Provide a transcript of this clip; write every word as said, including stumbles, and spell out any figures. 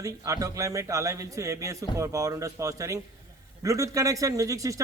Auto climate, alloy wheels, A B S, four power windows, power steering, Bluetooth connection, music system.